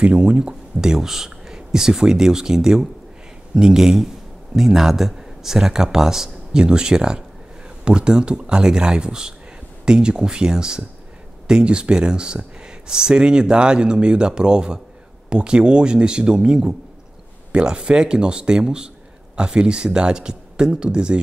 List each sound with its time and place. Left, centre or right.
0.0 s speech: right